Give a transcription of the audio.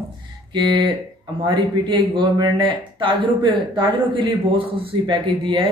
कि हमारी PTI government ने ताजरों के लिए बहुत खुसूसी पैकेज दिया है।